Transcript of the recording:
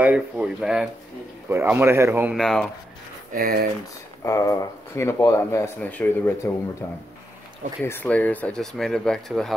Excited for you, man. But I'm gonna head home now and clean up all that mess and then show you the red tail one more time. Okay, Slayers, I just made it back to the house.